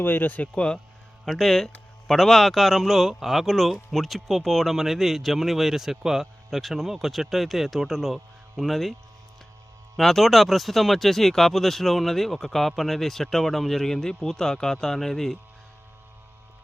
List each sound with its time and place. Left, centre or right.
0.0 s speech: left
1.2 s speech: centre
10.0 s speech: centre